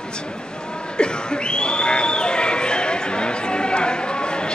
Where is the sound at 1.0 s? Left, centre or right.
Left.